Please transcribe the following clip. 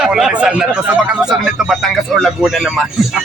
Rizal na to. So baka susunod nito Batangas or Laguna naman.